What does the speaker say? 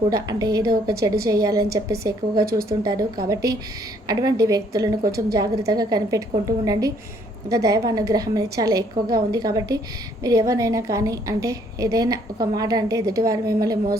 కూడా అంటే ఏదో ఒక చెడు చేయాలని చెప్పేసి ఎక్కువగా చూస్తుంటారు. కాబట్టి అటువంటి వ్యక్తులను కొంచెం జాగ్రత్తగా కనిపెట్టుకుంటూ ఉండండి. ఇంకా దైవానుగ్రహం అనేది చాలా ఎక్కువగా ఉంది. కాబట్టి మీరు ఎవరినైనా కానీ అంటే ఏదైనా ఒక మాట అంటే ఎదుటివారు మిమ్మల్ని మోసం.